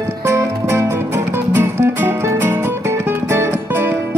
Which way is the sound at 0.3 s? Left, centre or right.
Right.